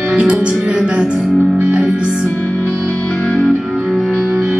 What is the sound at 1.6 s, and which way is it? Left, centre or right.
Music, right.